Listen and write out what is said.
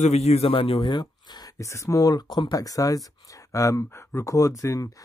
Of a user manual here. It's a small, compact size, records in.